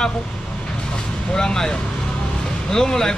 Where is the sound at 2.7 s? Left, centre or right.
Centre.